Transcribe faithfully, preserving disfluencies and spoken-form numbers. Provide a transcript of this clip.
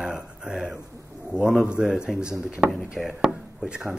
Uh, uh, one of the things in the communique which